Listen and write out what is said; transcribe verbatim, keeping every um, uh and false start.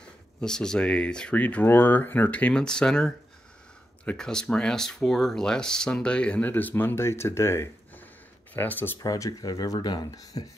This is a three drawer entertainment center that a customer asked for last Sunday, and it is Monday today. Fastest project I've ever done.